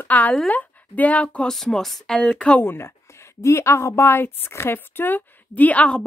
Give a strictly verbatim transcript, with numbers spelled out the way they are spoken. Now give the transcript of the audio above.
All, der Kosmos، الكون. Die Arbeitskräfte، die.